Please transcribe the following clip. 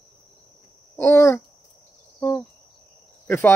Or if I